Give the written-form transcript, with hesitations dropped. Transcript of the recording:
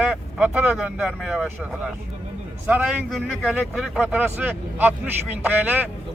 Fatura göndermeye başladılar. Sarayın günlük elektrik faturası 60 bin TL.